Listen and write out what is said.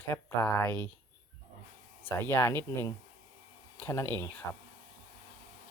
แค่ปลาย สายยางนิดนึง แค่นั้นเองครับ